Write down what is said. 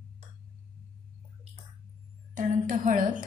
त्यानंतर हळद.